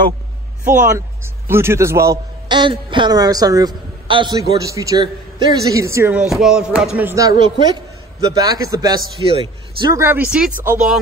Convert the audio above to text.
Full on Bluetooth as well, and panoramic sunroof. Absolutely gorgeous feature. There is a heated steering wheel as well. I forgot to mention that real quick. The back is the best feeling. Zero gravity seats along